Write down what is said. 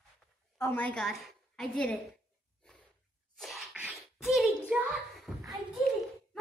Oh my god, I did it. Yeah, I did it, y'all. I did it.